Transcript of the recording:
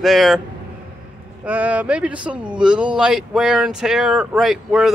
There. Maybe just a little light wear and tear right where